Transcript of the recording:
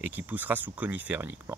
Et qui poussera sous conifères uniquement.